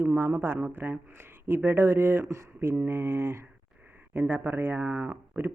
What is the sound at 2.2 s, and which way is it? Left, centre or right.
Speech, right.